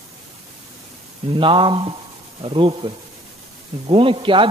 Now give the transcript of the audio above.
नाम रूप गुण क्या।